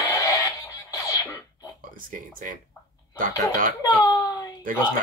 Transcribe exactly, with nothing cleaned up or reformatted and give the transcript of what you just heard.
Oh, this is getting insane. Dot, dot, dot. Oh, there goes my.